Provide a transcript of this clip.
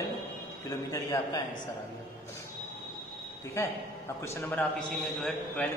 Kilometre, ये आपका answer आ गया। ठीक है, अब क्वेश्चन नंबर आप इसी में जो है 12।